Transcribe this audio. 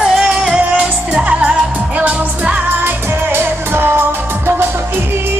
Страх, ела, но знай едно, когато.